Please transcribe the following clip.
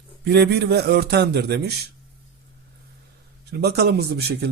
Birebir ve örtendir demiş. Şimdi bakalım hızlı bir şekilde.